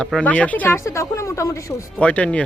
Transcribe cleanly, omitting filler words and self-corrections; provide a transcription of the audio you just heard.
আপনারা নিয়ে আসছেন? বাসা থেকে আসছে তখনও মোটামুটি সুস্থ। কয়টা নিয়ে?